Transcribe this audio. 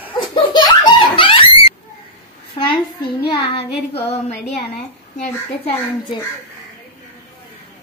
Friends, ഇനി ആകെ ഒരു കോമഡിയാണ്. ഞാൻ അടുത്ത ചലഞ്ച്.